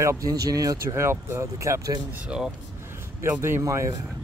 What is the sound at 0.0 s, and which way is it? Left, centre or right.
Speech, right.